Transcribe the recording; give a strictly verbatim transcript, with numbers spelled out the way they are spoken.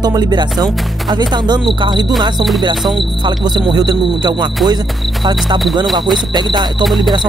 Toma liberação. Às vezes tá andando no carro e do nada toma liberação, fala que você morreu dentro de alguma coisa, fala que está bugando alguma coisa, você pega e dá, toma liberação.